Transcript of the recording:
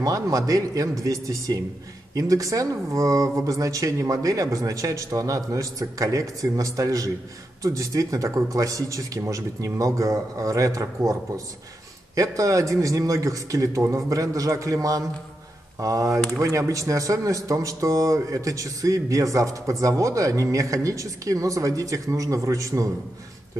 Модель N207. Индекс N в обозначении модели обозначает, что она относится к коллекции Ностальжи. Тут действительно такой классический, может быть, немного ретро-корпус. Это один из немногих скелетонов бренда Jacques Lehmann. Его необычная особенность в том, что это часы без автоподзавода, они механические, но заводить их нужно вручную. То